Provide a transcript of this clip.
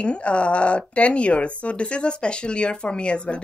10 years. So this is a special year for me as well.